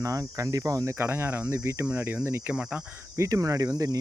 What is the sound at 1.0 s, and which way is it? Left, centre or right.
Speech, right.